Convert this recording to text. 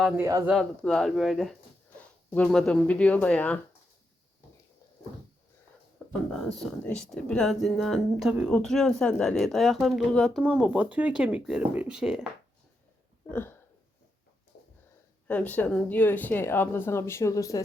Diye azarladılar böyle. Durmadığımı biliyorlar ya. Ondan sonra işte biraz dinlendim. Tabii oturuyorum sandalyede. Ayaklarımı da uzattım ama batıyor kemiklerim bir şeye. Hemşire hanım diyor şey, abla sana bir şey olursa.